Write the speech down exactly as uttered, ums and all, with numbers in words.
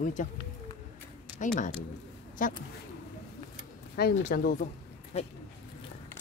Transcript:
梅ちゃん。はい、まるちゃん。はい、梅ちゃんどうぞ。はい。